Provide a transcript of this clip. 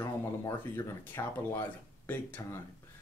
Home on the market, you're going to capitalize big time.